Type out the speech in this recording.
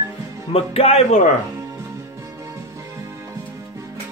MacGyver.